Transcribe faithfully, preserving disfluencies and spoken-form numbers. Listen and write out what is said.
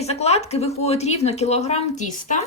Закладки виходить рівно кілограм тіста.